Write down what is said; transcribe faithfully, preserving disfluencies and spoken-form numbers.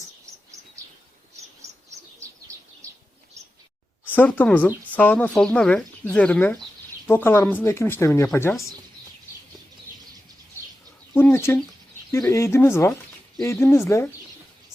Sırtımızın sağına soluna ve üzerine rokalarımızın ekim işlemini yapacağız. Bunun için bir eğidimiz var. Eğidimizle